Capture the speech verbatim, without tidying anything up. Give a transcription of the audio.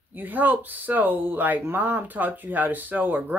You helped sew, like mom taught you how to sew or